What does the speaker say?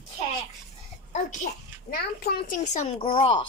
Okay, now I'm planting some grass.